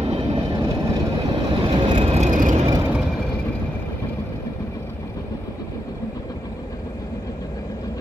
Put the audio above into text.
(no speech)